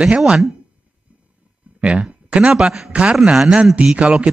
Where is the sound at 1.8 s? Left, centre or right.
Right.